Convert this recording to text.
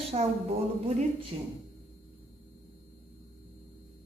Deixar o bolo bonitinho.